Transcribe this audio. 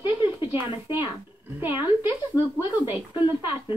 This is Pajama Sam. Sam, this is Luke Wigglebig from the Fast and